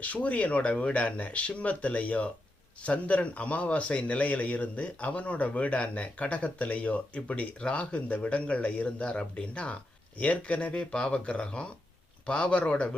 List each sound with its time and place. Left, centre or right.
0.0 s speech: left